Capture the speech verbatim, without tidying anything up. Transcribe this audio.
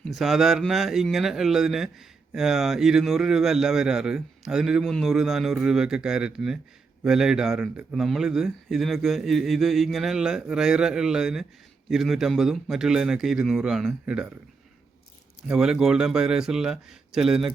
സാധാരണ ഇങ്ങനെ ഉള്ളതിന് ഇരുന്നൂറ് രൂപ അല്ല വരാറ്, അതിനൊരു മുന്നൂറ് നാനൂറ് രൂപയൊക്കെ ക്യാരറ്റിന് വില ഇടാറുണ്ട്. അപ്പോൾ നമ്മളിത് ഇതിനൊക്കെ ഇത് ഇങ്ങനെയുള്ള റയർ ഉള്ളതിന് ഇരുന്നൂറ്റമ്പതും മറ്റുള്ളതിനൊക്കെ ഇരുന്നൂറുമാണ് ഇടാറ്. അതുപോലെ ഗോൾഡൻ പൈറൈസുള്ള ചിലതിനൊക്കെ.